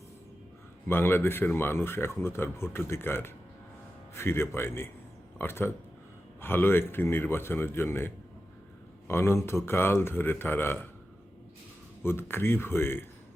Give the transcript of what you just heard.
বাংলাদেশের মানুষ এখনও তার ভোটাধিকার ফিরে পায়নি। অর্থাৎ ভালো একটি নির্বাচনের জন্যে অনন্তকাল ধরে তারা উদ্গ্রীব হয়ে।